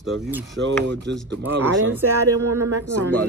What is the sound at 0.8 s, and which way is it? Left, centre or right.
Speech, right.